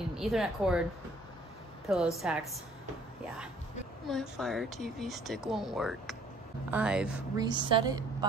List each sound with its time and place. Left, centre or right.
0.1 s speech: centre
1.9 s speech: centre
4.1 s speech: centre
7.3 s a woman's voice: centre